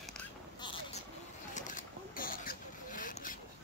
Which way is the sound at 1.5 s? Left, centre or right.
Left.